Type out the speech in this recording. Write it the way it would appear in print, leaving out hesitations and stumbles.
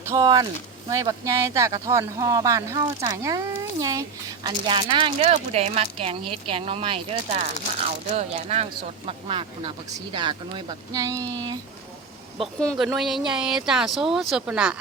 ท่อนหน่วยบักใหญ่จ้ากระท่อนห่อบ้านเฮาจ้าใหญ่ใหญ่อันยานางเด้อผู้ใดมักแกงเฮ็ดแกงหน่อไม้เด้อจ้ามาเอาเด้อยานางสดมากๆพุ่นน่ะบักสีดาก็หน่วยบักใหญ่ บักฮุ่งก็หน่วยใหญ่ๆจ้าสดสดพุ่นน่ะ